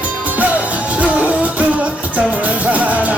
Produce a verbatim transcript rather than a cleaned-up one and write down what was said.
รู้ตัวเท่านั้นพา